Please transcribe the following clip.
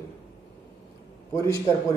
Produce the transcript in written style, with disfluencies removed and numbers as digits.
পরিষ্কার।